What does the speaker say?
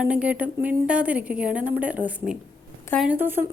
കണ്ടും കേട്ടും മിണ്ടാതിരിക്കുകയാണ് നമ്മുടെ റസ്മിൻ. കഴിഞ്ഞ ദിവസം